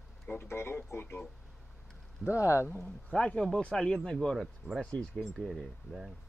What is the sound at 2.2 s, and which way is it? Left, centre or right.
Speech, left.